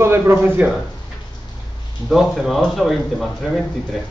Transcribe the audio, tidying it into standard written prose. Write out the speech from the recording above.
De profesional. 12 más 8, 20 más 3, 23.